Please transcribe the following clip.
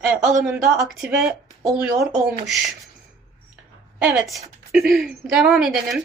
Alanında aktive oluyor olmuş. Evet. Devam edelim.